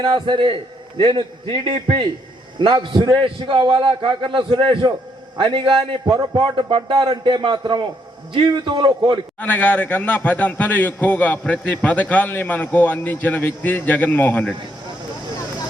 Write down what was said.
అయినా సరే నేను టీడీపీ, నాకు సురేష్ కావాలా, కాకర్ల సురేష్ అని కానీ పొరపాటు పడ్డారంటే మాత్రం జీవితంలో కోరిక. నాన్నగారి కన్నా 10 అంతలు ఎక్కువగా ప్రతి పథకాల్ని మనకు అందించిన వ్యక్తి జగన్మోహన్ రెడ్డి.